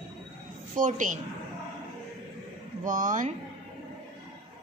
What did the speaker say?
14. 1.